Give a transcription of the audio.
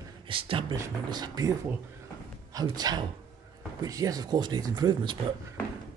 Establishment, this beautiful hotel, which, yes, of course, needs improvements, but.